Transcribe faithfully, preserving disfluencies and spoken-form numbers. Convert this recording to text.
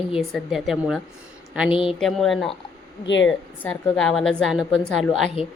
आहे सध्या त्यामुळं. आणि त्यामुळं ना गे सारखं गावाला जाणं पण चालू आहे.